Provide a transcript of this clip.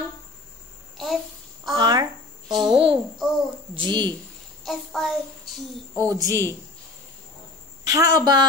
F R O O G. F R G. O G. How about